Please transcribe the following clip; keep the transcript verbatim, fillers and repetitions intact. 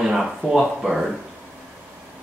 In our fourth bird.